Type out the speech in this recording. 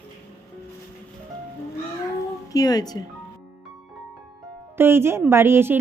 কি হয়েছে? তো এই যে বাড়ি এসে।